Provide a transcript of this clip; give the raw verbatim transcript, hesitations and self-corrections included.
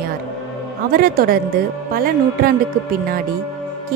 அவரை தொடர்ந்து பல நூற்றாண்டுக்கு பின்னாடி.